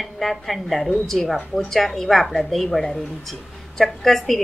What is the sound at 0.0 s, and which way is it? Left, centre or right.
A woman's voice, centre.